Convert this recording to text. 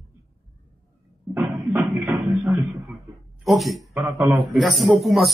Ok. Merci beaucoup, ma.